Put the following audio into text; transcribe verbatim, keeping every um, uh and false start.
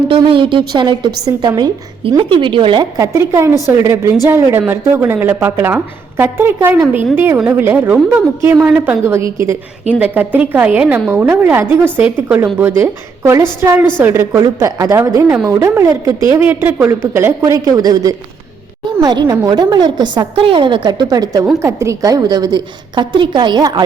To my YouTube channel Tips in Tamil. இன்னைக்கு வீடியோவில் கத்திரிக்காய்னு சொல்கிற பிரிஞ்சாலோட மருத்துவ குணங்களை பார்க்கலாம். கத்திரிக்காய் நம்ம இந்திய உணவில் ரொம்ப முக்கியமான பங்கு வகிக்குது. இந்த கத்திரிக்காயை நம்ம உணவில் அதிகம் சேர்த்துக்கொள்ளும் போது கொலஸ்ட்ரால்னு சொல்கிற கொழுப்பை, அதாவது நம்ம உடம்புல இருக்க தேவையற்ற கொழுப்புகளை குறைக்க உதவுது. அதே மாதிரி நம்ம உடம்புல இருக்க சர்க்கரை அளவை கட்டுப்படுத்தவும் கத்திரிக்காய் உதவுது. கத்திரிக்காயை.